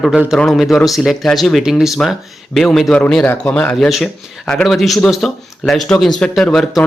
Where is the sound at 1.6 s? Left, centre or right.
Centre.